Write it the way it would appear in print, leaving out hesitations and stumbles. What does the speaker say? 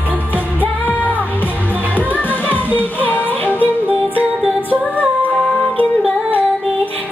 온통 다 내 마음으로 가득해. 조금 늦어도 좋아. 긴 밤이.